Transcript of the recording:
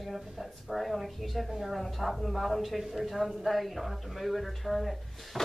You're going to put that spray on a Q-tip and go around the top and the bottom 2 to 3 times a day. You don't have to move it or turn it.